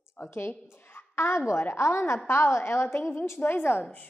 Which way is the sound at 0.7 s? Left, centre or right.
Left.